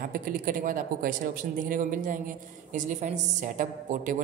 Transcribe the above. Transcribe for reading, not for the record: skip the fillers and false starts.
यहाँ पे क्लिक करने के बाद आपको कई सारे ऑप्शन देखने को मिल जाएंगे। इसलिए friends setup portable.